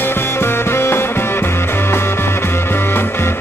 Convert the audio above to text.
(no speech)